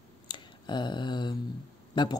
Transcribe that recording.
Bah pour